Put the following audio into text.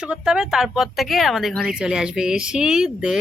করতে হবে, তারপর থেকে আমাদের ঘরে চলে আসবে এসি।